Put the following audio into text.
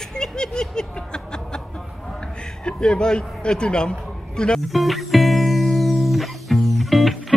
এ ভাই, এ তুই নাম, তুই নাম।